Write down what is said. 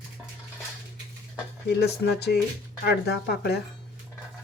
हे लसणाचे 8-10 पाकळ्या.